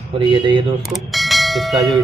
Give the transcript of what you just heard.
और ये देखिए दोस्तों, इसका जो